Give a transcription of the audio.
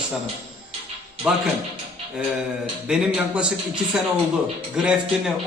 Bakın benim yaklaşık 2 sene oldu. Greftini,